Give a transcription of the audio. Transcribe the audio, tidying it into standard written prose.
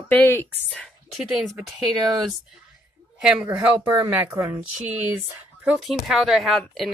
Bakes, 2 things of potatoes, hamburger helper, macaroni and cheese, protein powder I had in